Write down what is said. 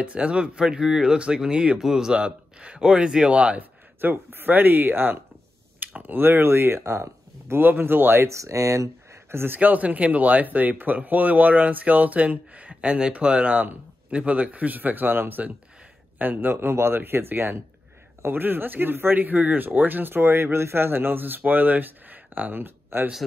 That's what Freddy Krueger looks like when he blows up. Or is he alive? So Freddy literally blew up into lights, and because the skeleton came to life, they put holy water on the skeleton, and they put the crucifix on him, and no bother the kids again. Let's get to Freddy Krueger's origin story really fast. I know this is spoilers. I've said